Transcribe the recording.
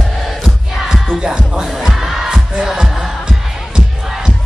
ทุกอย่างเอาใหม่เอาใหม่ เอาใหม่นะ